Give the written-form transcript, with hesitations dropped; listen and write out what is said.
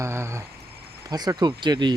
พระสถูปเจดีย์